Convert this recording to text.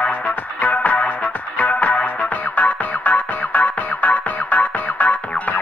(no speech)